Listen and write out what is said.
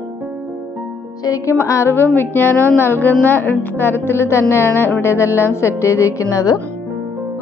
ശരിക്കും അറിവും വിജ്ഞാനവും നൽകുന്ന തരത്തിൽ തന്നെയാണ് ഇവിടെ ഇതെല്ലാം സെറ്റ് ചെയ്തിരിക്കുന്നത്.